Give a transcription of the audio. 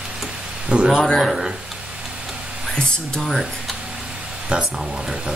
Oh, there's water. It's so dark. That's not water.